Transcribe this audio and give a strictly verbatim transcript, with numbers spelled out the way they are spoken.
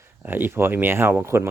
อีพ่ออีแม่เฮาบางคน.